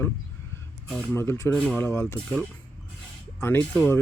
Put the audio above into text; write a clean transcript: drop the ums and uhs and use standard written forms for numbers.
அவர் மகிழ்ச்சியுடன் வாழ வாழ்த்துக்கள். அனைத்து.